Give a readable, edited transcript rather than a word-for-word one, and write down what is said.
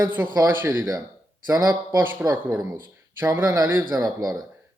Çox xahiş edirəm. Cənab Baş Prokurorumuz Kamran Əliyev cənabları.